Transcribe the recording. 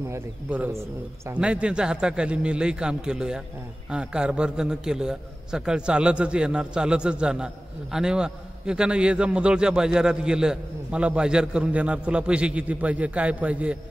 मिळाली. बरोबर. चांगलं. नाही, त्यांच्या हाताखाली मी लई काम केलो या. हा, कारभार त्यांनं केलो या. सकाळी चालतच येणार, चालतच जाणार. आणि एकानं हे जर मुधोळच्या बाजारात गेलं, मला बाजार करून देणार, तुला पैसे किती पाहिजे, काय पाहिजे.